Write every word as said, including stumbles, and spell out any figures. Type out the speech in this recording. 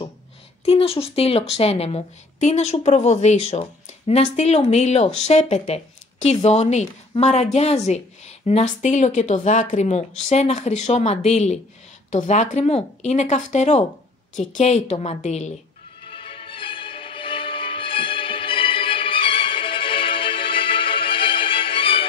Τι να σου στείλω, ξένε μου, τι να σου προβοδίσω, να στείλω μήλο, σέπεται, κυδώνι, μαραγκιάζει, να στείλω και το δάκρυ μου σ' ένα χρυσό μαντίλι. Το δάκρυ μου είναι καυτερό και καίει το μαντίλι.